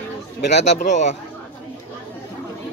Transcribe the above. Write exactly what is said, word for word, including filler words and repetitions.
Birada bro ah.